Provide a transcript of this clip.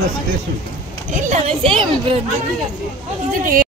ಇಲ್ಲ, ಸೇಮ್ ಇದು.